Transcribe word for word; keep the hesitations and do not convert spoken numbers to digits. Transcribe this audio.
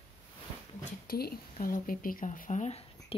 Jadi kalau pipi kava di